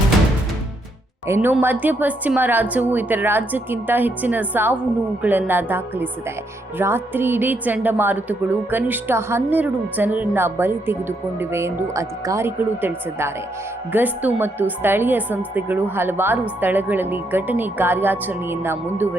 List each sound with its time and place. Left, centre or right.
1.3 s a woman's voice: centre